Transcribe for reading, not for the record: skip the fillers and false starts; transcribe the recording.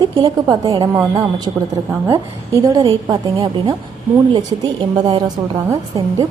கிழக்கு பார்த்த இடமா வந்து அமைச்சு கொடுத்துருக்காங்க. இதோட ரேட் பார்த்தீங்க அப்படின்னா 3,80,000 சொல்கிறாங்க. சென்ட்.